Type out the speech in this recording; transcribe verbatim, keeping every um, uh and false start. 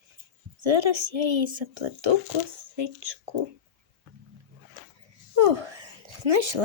Зараз я їй заплету косичку. Ох, знайшла.